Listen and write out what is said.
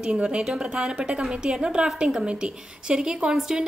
എന്ന് പറയുന്നത്. ഏറ്റവും പ്രധാനപ്പെട്ട കമ്മിറ്റിയായിരുന്നു ഡ്രാഫ്റ്റിംഗ് കമ്മിറ്റി. ശരിക്കും കോൺസ്റ്റിറ്റ്യൂവന്റ്